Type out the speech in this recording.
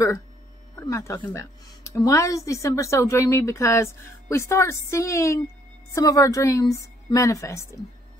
What am I talking about? And why is December so dreamy? Because we start seeing some of our dreams manifesting.